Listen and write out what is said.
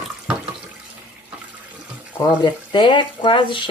Cobre até quase chegar.